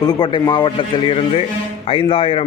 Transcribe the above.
புதுக்கோட்டை மாவட்டத்தில் இருந்து 5000.